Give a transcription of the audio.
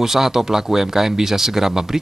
Pengusaha atau pelaku UMKM bisa segera memberikan